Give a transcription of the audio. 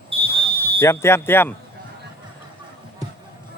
เตรียมเตรียมเตรียม